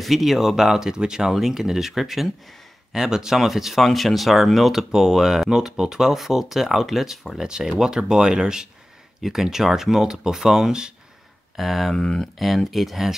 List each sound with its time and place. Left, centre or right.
0.0 s speech: centre
11.9 s speech: centre
12.4 s speech: centre